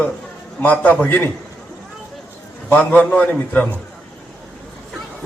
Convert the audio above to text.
माता भगिनी, बांधवांनो आणि मित्रांनो.